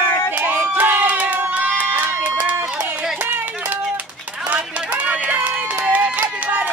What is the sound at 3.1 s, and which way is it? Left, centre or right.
Clapping, right.